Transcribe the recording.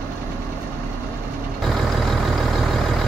(no speech)